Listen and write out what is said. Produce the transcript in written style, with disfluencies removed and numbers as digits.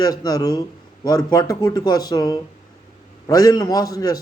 చేస్తున్నారు. వారి పొట్టకూటి కోసం ప్రజలను మోసం చేస్తున్నారు.